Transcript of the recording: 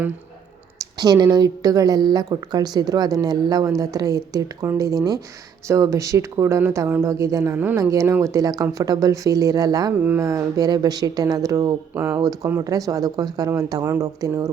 ಏನೇನೋ ಹಿಟ್ಟುಗಳೆಲ್ಲ ಕೊಟ್ಟು ಕಳಿಸಿದ್ರು, ಅದನ್ನೆಲ್ಲ ಒಂದು ಹತ್ರ ಎತ್ತಿಟ್ಕೊಂಡಿದ್ದೀನಿ. ಸೊ ಬೆಡ್ಶೀಟ್ ಕೂಡ ತಗೊಂಡೋಗಿದ್ದೆ ನಾನು. ನನಗೇನೋ ಗೊತ್ತಿಲ್ಲ, ಕಂಫರ್ಟಬಲ್ ಫೀಲ್ ಇರಲ್ಲ ಬೇರೆ ಬೆಡ್ಶೀಟ್ ಏನಾದರೂ ಹೊದ್ಕೊಂಬಿಟ್ರೆ. ಸೊ ಅದಕ್ಕೋಸ್ಕರ ಒಂದು ತಗೊಂಡು ಹೋಗ್ತೀನಿ.